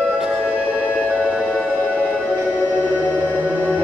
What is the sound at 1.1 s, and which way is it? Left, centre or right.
Music, right.